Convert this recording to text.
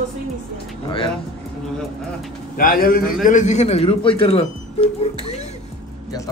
A ver. Ya les dije en el grupo y Carla, ¿pero por qué? Ya está.